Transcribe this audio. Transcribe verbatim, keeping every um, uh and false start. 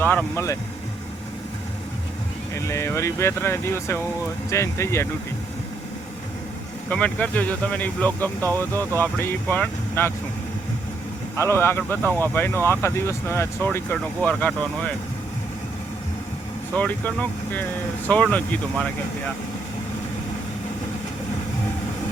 આરામ મળે. એટલે વળી બે ત્રણ દિવસે હું ચેન્જ થઈ જાય ડ્યુટી. કમેન્ટ કરજો જો તમે એ બ્લોગ ગમતા હોય તો તો આપણે એ પણ નાખશું. હાલો, હવે આગળ બતાવું. આ ભાઈનો આખા દિવસનો આજ સોળ એકરનો ગોવાર કાઢવાનો હોય. સોળ એકરનો કે સોળનો જ કીધું મારા ખ્યાલથી આ.